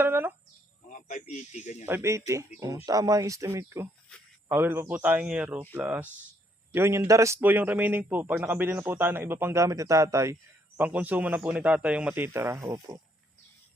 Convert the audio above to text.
Ano? Mga 580, ganyan. 580? Oh, tama yung estimate ko. Pawil pa po tayong yero plus yun, yung the rest po, yung remaining po, pag nakabili na po tayo ng iba pang gamit ni tatay, pangkonsumo na po ni tatay yung matitira. Opo.